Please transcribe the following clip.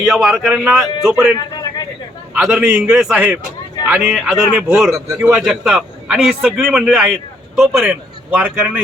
या वारकऱ्यांना जोपर्यंत आदरणीय इंगळे साहेब आणि आदरणीय भोर किंवा जगताप आणि ही सगळी मंडळी आहेत तोपर्यंत वारकऱ्यांना.